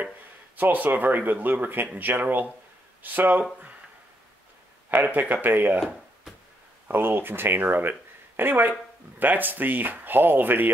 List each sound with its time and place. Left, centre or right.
0.6 s speech: right
4.9 s speech: right
6.9 s speech: right